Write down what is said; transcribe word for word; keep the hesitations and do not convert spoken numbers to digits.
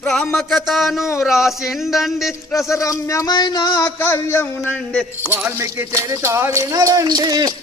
రామకథను రాసిండండి, రసరమ్యమైన కవ్యమునండి, వాల్మీకి చరిత వినరండి.